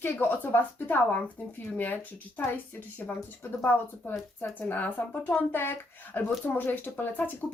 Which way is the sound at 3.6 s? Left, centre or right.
Left.